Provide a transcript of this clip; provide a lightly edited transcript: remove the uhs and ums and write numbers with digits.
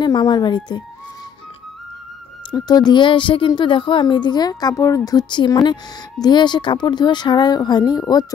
মামার বাড়িতে। তো দিয়ে এসে কিন্তু দেখো আমি এদিকে কাপড় ধুচ্ছি, মানে দিয়ে এসে কাপড় ধুয়ে সারাই হয়নি, ও।